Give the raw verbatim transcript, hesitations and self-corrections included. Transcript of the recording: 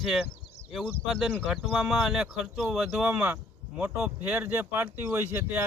છે એ ઉત્પાદન ઘટવામાં અને ખર્ચો વધવામાં મોટો ફેર જે પાડતી હોય છે તે.